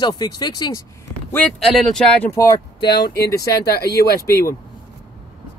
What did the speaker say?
Isofix fixings with a little charging port down in the center, a USB one.